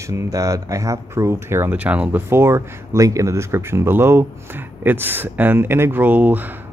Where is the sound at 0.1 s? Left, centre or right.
Right.